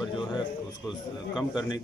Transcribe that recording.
जो है उसको कम करने।